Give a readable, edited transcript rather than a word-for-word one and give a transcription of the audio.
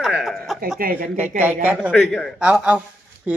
ใกล้ๆ กัน ใกล้ๆ กัน เอา